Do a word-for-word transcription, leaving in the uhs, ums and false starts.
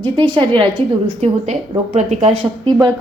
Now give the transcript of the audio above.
जिथे शरीराची दुरुस्ती होते, रोगप्रतिकार शक्ती बळकट.